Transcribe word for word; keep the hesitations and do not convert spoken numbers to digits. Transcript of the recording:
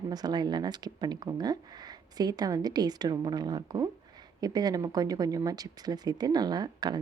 மசாலா இல்லைன்னா ஸ்கிப் பண்ணிக்கோங்க. சேர்த்தா வந்து டேஸ்ட்டு ரொம்ப நல்லாயிருக்கும். இப்போ இதை நம்ம கொஞ்சம் கொஞ்சமாக சிப்ஸில் சேர்த்து நல்லா கலந்து.